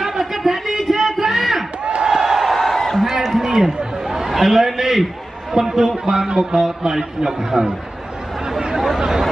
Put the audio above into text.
បើគិតថា DJ ត្រាប្រហែលគ្នា ឥឡូវនេះពិន្ទុបានមកដល់ដៃខ្ញុំហើយ។